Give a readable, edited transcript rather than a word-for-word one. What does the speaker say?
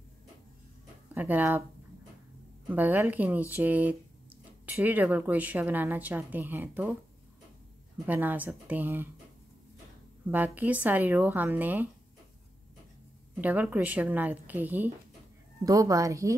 अगर आप बगल के नीचे 3 डबल क्रोशिया बनाना चाहते हैं तो बना सकते हैं। बाकी सारी रो हमने डबल क्रोशिया बना के ही 2 बार ही।